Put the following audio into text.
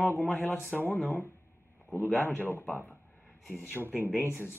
alguma relação ou não com o lugar onde ela ocupava. Se existiam tendências.